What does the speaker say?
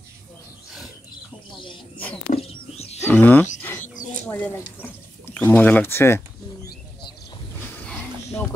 খুব মজা লাগছে। খুব মজা লাগছে। খুব মজা লাগছে।